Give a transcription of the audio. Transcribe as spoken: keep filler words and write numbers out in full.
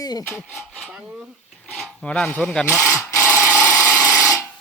บัง หัวด้านชนกันเนาะ